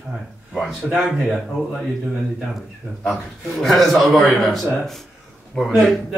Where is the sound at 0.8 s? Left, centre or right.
Centre.